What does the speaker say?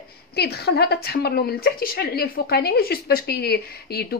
كيدخلها كتحمر له من التحت، يشعل عليه الفوقاني juste باش كيدوب.